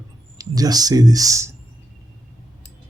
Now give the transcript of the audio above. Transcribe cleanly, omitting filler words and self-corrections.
Just see this.